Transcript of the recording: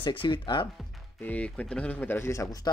Exhibit A. Cuéntenos en los comentarios si les ha gustado.